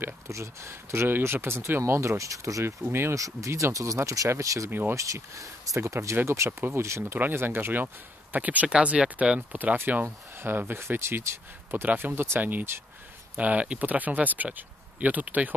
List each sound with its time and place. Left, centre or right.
0.3 s speech: right
2.8 s speech: right
3.2 s speech: right
4.6 s speech: right
4.9 s speech: right
5.8 s speech: right
7.2 s speech: right; by 9.6 s centre
9.8 s speech: right